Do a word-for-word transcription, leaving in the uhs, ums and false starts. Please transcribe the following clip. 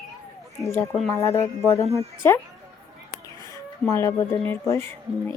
যখন মালা বদন হচ্ছে, মালা বদনের পর।